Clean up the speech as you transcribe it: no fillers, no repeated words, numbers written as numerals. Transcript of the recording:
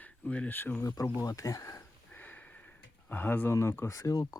Вирішив випробувати газонокосилку.